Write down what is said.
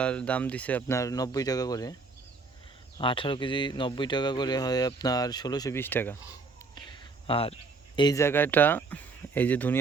দাম দিছে আপনার 90 টাকা করে। 18 কেজি 90 টাকা করে হয় আপনার 1620 টাকা। আর এই জায়গাটা, এই যে ধনিয়া।